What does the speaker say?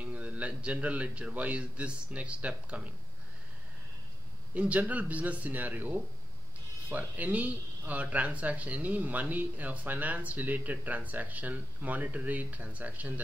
The general ledger, why is this next step coming? In general business scenario, for any transaction, any money finance related transaction, monetary transaction,